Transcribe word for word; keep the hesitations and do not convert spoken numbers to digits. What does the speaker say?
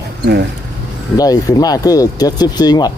เออ ได้ขึ้นมาคือเจ็ดสิบสี่งวด